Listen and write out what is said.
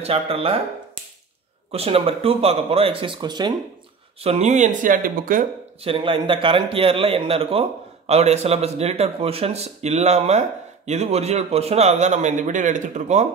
சாப்டரில் question number 2 பார்க்க போகிறோம், exercise question. So new NCERT book, சரிங்களா? இந்த கரண்ட் இயரில் என்ன இருக்கோ அதோடைய syllabus deleted portions இல்லாமல் எது ஒரிஜினல் போர்ஷனோ அதுதான் நம்ம இந்த வீடியோவில் எடுத்துகிட்டு இருக்கோம்.